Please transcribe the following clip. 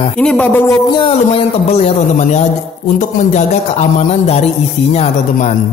Ini bubble wrapnya lumayan tebel ya teman-teman ya, untuk menjaga keamanan dari isinya teman-teman.